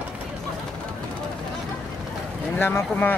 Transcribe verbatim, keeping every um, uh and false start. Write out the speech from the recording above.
Yun lamang po mga